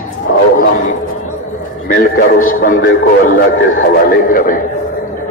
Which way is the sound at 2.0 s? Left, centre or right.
Left.